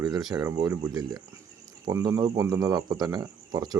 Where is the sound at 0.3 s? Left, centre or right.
Centre.